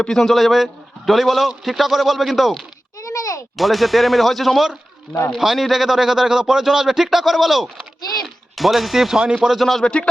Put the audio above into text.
পিছন চলে যাবে। ডলি বলো, ঠিকঠাক করে বলবে কিন্তু। বলেছে তেরে মেরে। হয়েছে সমর? হয়নি। রেখে দাও, রেখে দাও, রেখে দাও। পরের জন আসবে, ঠিকঠাক করে বলো। বলেছে চিপস, হয়নি। পরের জন আসবে, ঠিকঠাক।